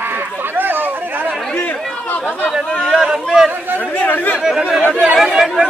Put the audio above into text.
Ranveer.